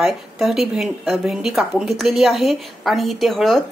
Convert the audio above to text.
त्यासाठी भेंडी कापून घेतलेली आहे आणि इथे हळद.